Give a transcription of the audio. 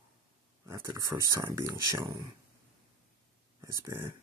after the first time being shown, has been.